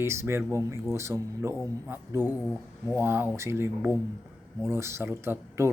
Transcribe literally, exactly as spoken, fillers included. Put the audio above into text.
Verbum ego sum luum ac duo muao silim bum muros salutatur.